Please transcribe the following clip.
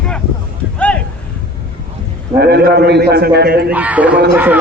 Narendra mills and catering Tirumala.